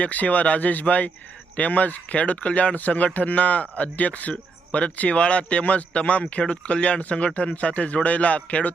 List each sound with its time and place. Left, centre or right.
0.0 s speech: left